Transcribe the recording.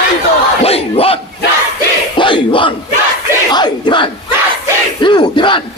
We want justice. We want justice. I demand justice. You demand.